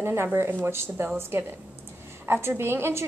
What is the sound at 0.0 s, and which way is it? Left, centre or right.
A woman's voice, right.